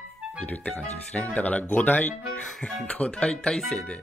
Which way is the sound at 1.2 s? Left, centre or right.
Left.